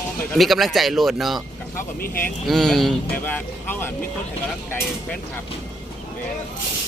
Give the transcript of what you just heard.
มีกำลังใจโลดเนาะ กับเขาก็มีแฮง แต่ว่าเขาอ่ะมีคนให้กำลังใจแฟนคลับแม่น